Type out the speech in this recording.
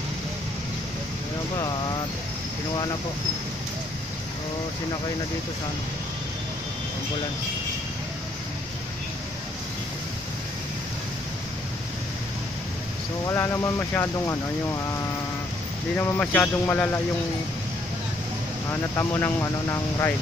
Ayan ba, at kinuha na po. So sinakay na dito sa ano, ambulance. So wala naman masyadong ano, yung hindi naman masyadong malala yung natamo ng ano ng ride.